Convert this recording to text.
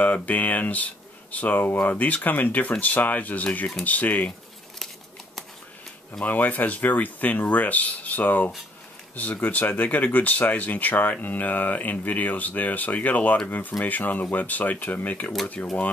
bands. So these come in different sizes, as you can see. And my wife has very thin wrists, so this is a good size. They got a good sizing chart and videos there, so you got a lot of information on the website to make it worth your while.